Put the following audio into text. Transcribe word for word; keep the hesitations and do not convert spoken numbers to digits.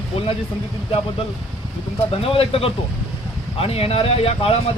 बोलण्याची संधी दिली त्याबद्दल मी तुमचा धन्यवाद व्यक्त करतो आणि येणाऱ्या या काळामध्ये.